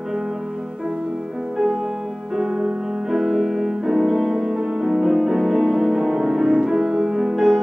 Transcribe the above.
(no speech)